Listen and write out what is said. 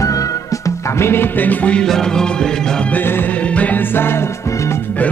Camina y ten cuidado, deja de pensar.